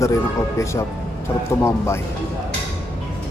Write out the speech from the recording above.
Rin ang coffee shop. Sarap tumambay.